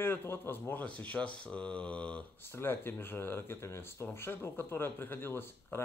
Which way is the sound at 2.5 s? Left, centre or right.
Left.